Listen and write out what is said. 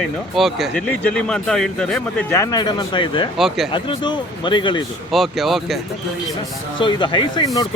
ಜಲ್ಲಿ ಜಲ್ಲಿಮಾ ಅಂತ ಹೇಳ್ತಾರೆ, ಮತ್ತೆ ಜಾನ್ ಐಡನ್ ಅಂತ ಇದೆ. ಅದ್ರದ್ದು ಮರಿಗಳಿದು. Okay okay so ಇದು ಹೈ ಸೈನ್ ನೋಡ್ಕೊ.